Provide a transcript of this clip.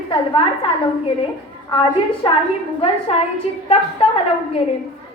तलवार चालवून गेले. आदिलशाही मुघलशाहीची तख्त हलवून गेले.